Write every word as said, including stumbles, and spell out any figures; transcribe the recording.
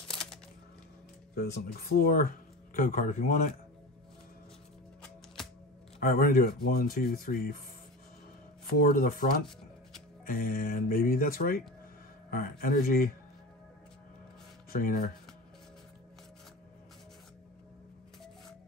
Goes on the floor. Code card if you want it. All right, we're gonna do it. One, two, three, four to the front. And maybe that's right. All right, energy, trainer,